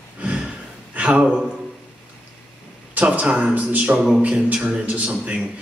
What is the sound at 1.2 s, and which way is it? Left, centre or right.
Speech, centre.